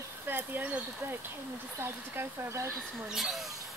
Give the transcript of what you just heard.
The owner of the boat came and decided to go for a row this morning.